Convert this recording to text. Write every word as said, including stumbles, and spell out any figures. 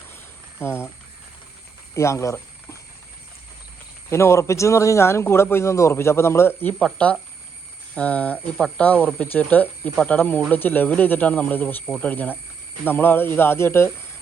ആ, ഈ ആംഗ്ലർ. പിന്നെ ഉറപ്പിച്ചെന്ന് പറഞ്ഞാൽ ഞാനും കൂടെ പോയി നിന്ന് ഉറപ്പിച്ചു. അപ്പോൾ നമ്മൾ ഈ പട്ട ആ, ഈ പട്ട ഉറപ്പിച്ചിട്ട് ഈ പട്ടയുടെ മുകളിൽ വെച്ച് ലെവൽ ചെയ്തിട്ടാണ് നമ്മളിത് സ്പോട്ട് അടിക്കണത്. നമ്മൾ ഇത് ആദ്യമായിട്ട്.